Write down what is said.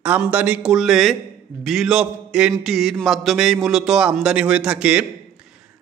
আমদানি করলে বিল অফ এন্ট্রির মাধ্যমেই মূলত আমদানি হয়ে থাকে।